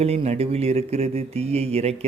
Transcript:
நடுவில் இருக்கிறது தீயை இறைக்க.